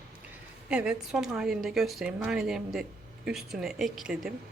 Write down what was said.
Evet, son halinde göstereyim. Nanelerimi de üstüne ekledim.